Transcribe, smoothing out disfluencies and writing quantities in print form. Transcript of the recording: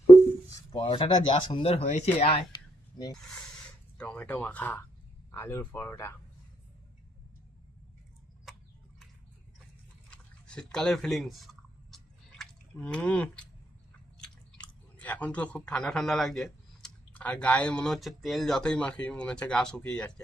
পরোটাটা যা সুন্দর হয়েছে, আয় নে। টমেটো মাখা আলুর পরোটা, শীতকালের ফিলিংস। এখন তো খুব ঠান্ডা ঠান্ডা লাগছে, আর গায়ে মনে হচ্ছে তেল যতই মাখি মনে হচ্ছে গা শুকিয়ে যাচ্ছে।